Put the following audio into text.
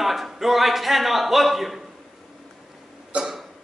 Nor I cannot love you.